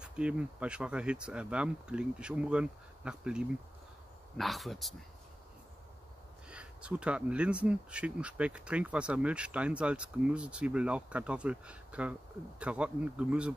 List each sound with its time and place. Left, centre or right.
0.0 s speech: centre
6.5 s speech: centre